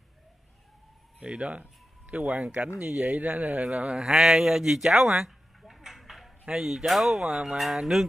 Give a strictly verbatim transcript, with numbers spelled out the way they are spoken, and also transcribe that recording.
Thì đó, cái hoàn cảnh như vậy đó là, là hai dì cháu hả? Hai dì cháu mà mà nương.